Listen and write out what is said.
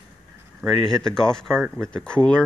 Ready to hit the golf cart with the cooler.